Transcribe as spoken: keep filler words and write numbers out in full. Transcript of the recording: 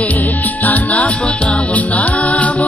Anapụtawo m n'agbụ.